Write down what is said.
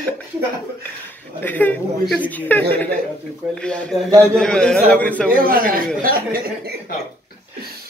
Mugun shi ne. Wato kwalliya ta Ta biya kuɗin sabulu. Sabulu.